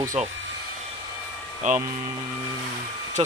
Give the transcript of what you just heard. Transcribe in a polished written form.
Off. Just.